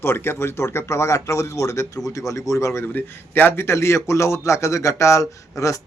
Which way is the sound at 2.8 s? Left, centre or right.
Left.